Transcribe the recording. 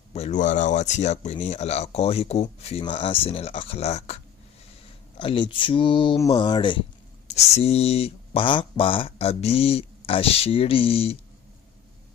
Pẹ̀lú ara wa tí a pè ní al-aqahiqu fi ma'asin al-akhlaq. A lè túmọ̀ rẹ̀ sí pàápàá àbí àṣírí.